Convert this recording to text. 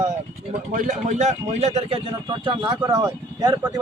মহিলাদেরকে যেন টর্চার না করা হয়, এর প্রতি।